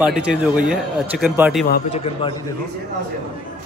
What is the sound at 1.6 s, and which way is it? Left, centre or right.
Speech, left.